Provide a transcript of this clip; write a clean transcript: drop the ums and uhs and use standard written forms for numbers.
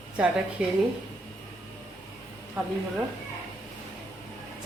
চাটা খেয়ে নিই, খালি হলো।